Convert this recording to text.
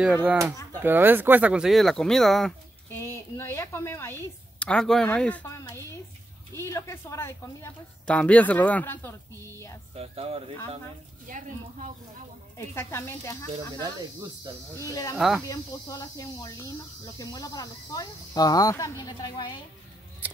Verdad. Pero a veces cuesta conseguir la comida, ¿verdad? No, ella come maíz. Ah, come maíz. Come maíz. Y lo que sobra de comida, pues. También se lo dan. Sobran tortillas. Pero está gordita, Ajá. Ya remojado con agua. Exactamente, ajá. Pero mira, le gusta el mucho. Y le damos también pozole así en molino, lo que muelo para los pollos. Ajá. También le traigo a ella.